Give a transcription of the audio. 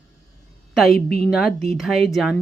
তাই বিনা দ্বিধায় যান।